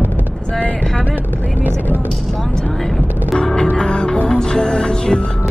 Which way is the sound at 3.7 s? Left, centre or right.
Left.